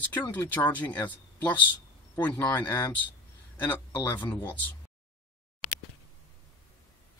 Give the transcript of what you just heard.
It's currently charging at plus 0.9 amps and 11 watts.